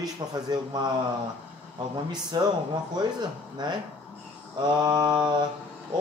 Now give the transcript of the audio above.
Para fazer alguma missão, alguma coisa, né?